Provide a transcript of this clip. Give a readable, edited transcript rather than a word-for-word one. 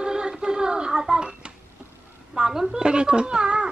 바다. 나는 여기 돈. 핑크퐁이야.